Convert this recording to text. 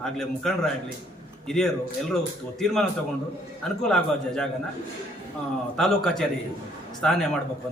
ಆಗಲಿ, ಮುಖಂಡರಾಗಲಿ, ಹಿರಿಯರು ಎಲ್ಲರೂ ತೀರ್ಮಾನ ತಗೊಂಡು ಅನುಕೂಲ ಆಗೋ ಜಾಗನ ತಾಲೂಕು ಕಚೇರಿ ಸ್ಥಾಪನೆ ಮಾಡಬೇಕು.